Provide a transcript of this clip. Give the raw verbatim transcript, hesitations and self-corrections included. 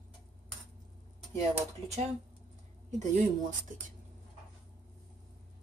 Я его отключаю и даю ему остыть.